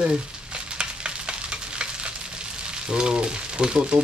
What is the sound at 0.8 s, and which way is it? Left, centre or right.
Frying, right.